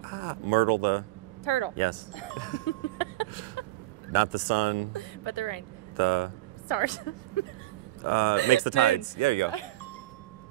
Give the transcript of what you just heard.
Myrtle the... Turtle. Yes. Not the sun. But the rain. The... Stars. Makes the tides. There you go.